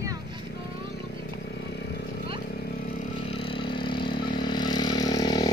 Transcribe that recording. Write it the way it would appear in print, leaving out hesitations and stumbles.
(no speech)